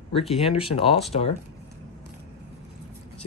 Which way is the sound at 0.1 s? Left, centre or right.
Centre.